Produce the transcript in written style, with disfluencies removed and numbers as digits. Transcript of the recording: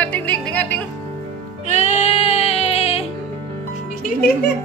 Ding, ding, ding, ding.